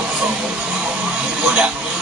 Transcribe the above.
Ó dà.